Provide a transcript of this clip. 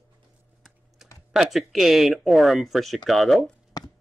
Patrick Kane, Aurum for Chicago.